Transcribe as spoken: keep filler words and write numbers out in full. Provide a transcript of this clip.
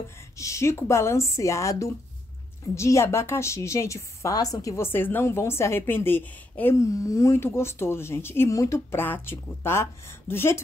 Chico balanceado de abacaxi. Gente, façam que vocês não vão se arrepender. É muito gostoso, gente, e muito prático, tá? Do jeito